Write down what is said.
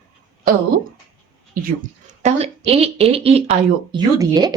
O, U. তাহলে এই A E I O U দিয়ে।